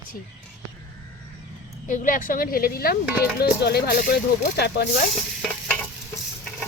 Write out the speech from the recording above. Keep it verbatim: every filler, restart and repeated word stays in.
এগুলো একসঙ্গে ঢেলে দিলাম, দিয়ে এগুলো জলে ভালো করে ধোবো চার পাঁচবার।